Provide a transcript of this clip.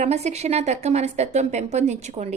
క్రమశిక్షణ, తర్క మనస్తత్వం పెంపొందించుకోండి.